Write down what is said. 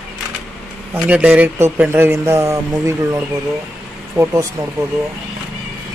ಹಂಗೆ ಡೈರೆಕ್ಟು ಪೆನ್ಡ್ರೈವಿಂದ ಮೂವಿಗಳು ನೋಡ್ಬೋದು, ಫೋಟೋಸ್ ನೋಡ್ಬೋದು.